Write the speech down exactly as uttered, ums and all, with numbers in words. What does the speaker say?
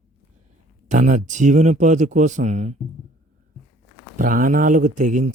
తన జీవనోపాధి కోసం ప్రాణాలకు తెగించి.